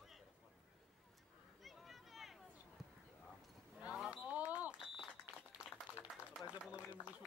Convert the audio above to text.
Brawo! A tak ponownie mogliśmy.